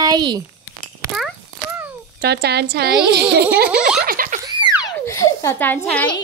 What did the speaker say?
จอจานใช้ จอจานใช้